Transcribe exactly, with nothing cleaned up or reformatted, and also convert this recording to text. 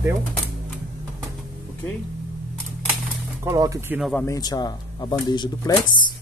Ok? Coloque aqui novamente a, a bandeja duplex.